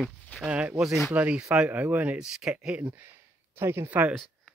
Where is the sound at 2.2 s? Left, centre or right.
Centre.